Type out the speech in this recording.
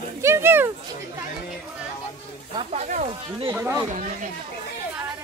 Kiu, kiu. Bapak kau. Ini, ini.